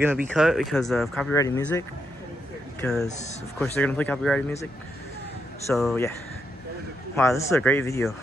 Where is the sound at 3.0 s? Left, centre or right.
Centre.